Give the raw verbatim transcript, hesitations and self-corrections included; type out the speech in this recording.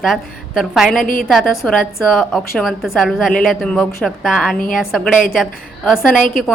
तर फायनली इथं आता स्वराजचं अक्षवंत चालू झालेलं आहे, तुम्ही बघू शकता. आणि ह्या सगळ्या याच्यात असं नाही की.